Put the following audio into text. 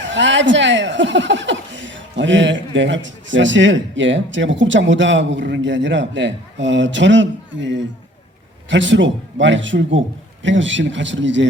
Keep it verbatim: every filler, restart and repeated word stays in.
맞아요. 아니, 네. 아, 사실 예. 제가 뭐 꼼짝 못하고 그러는 게 아니라 네. 어, 저는 예, 갈수록 말이 네. 줄고 팽현숙 씨는 갈수록 이제.